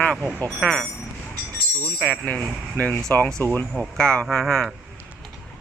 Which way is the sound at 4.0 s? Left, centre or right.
Centre.